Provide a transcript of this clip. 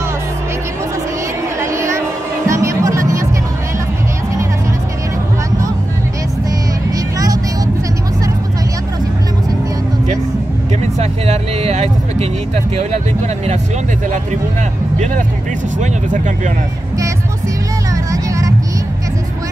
Equipos a seguir de la liga, también por las niñas que nos ven, las pequeñas generaciones que vienen jugando. Y claro, te digo, sentimos esa responsabilidad, pero siempre la hemos sentido. Entonces. ¿Qué mensaje darle a estas pequeñitas que hoy las ven con admiración desde la tribuna, viéndolas cumplir sus sueños de ser campeonas? Que es posible, la verdad, llegar aquí, que se esfuercen.